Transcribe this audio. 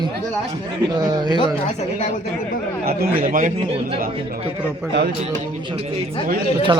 हे बघा. आतून गेलं, मगाशी पण बोललो आतून. तो प्रॉपर बघू शकतो. चला.